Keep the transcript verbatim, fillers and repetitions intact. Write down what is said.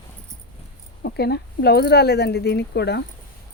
ఓకేనా? బ్లౌజ్ రాలేదండి దీనికి కూడా.